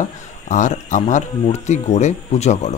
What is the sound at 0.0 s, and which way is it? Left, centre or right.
Speech, left.